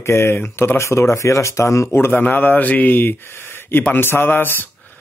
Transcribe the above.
Que totes les fotografies estan ordenades i pensades.